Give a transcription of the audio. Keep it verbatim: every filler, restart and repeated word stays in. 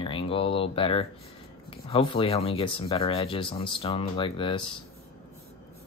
Your angle a little better. Hopefully help me get some better edges on stones like this.